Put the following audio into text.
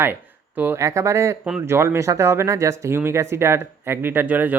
তো একেবারে কোনো জল মেশাতে হবে না, just humic acid আর 1 লিটার জলে।